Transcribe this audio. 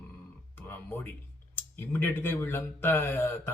మోడీ. ఇమ్మీడియట్గా వీళ్ళంతా.